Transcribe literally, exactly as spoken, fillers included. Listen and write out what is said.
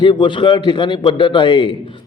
ही पुष्कळ ठिकाणी पद्धत आहे.